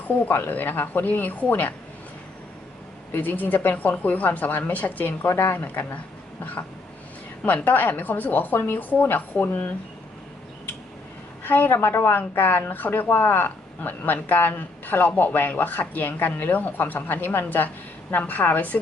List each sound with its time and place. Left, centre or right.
0.3 s speech: left
3.1 s a woman's voice: left
7.4 s speech: left
11.4 s a woman's voice: left